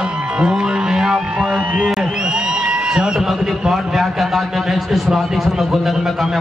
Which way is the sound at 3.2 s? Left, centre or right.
Centre.